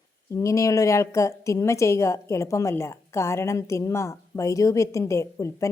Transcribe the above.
ഇങ്ങനെയുള്ള ഒരാൾക്ക് തിന്മ ചെയ്യുക എളുപ്പമല്ല. കാരണം തിന്മ വൈരൂപ്യത്തിന്റെ ഉൽപ്പന്നമാണ്.